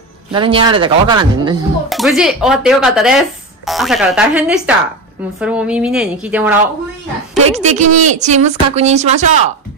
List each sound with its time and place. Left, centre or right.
0.3 s speech: centre
1.9 s speech: centre
7.4 s speech: right